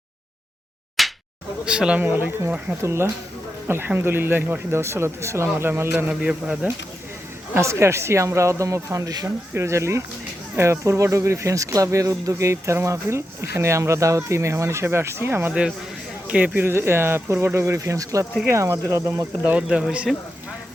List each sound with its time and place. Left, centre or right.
1.0 s a sound: centre
1.6 s speech: centre
2.0 s speech: right
2.8 s speech: right
6.1 s speech: centre
7.5 s speech: right
16.2 s a man's voice: centre
16.6 s speech: right
19.5 s speech: centre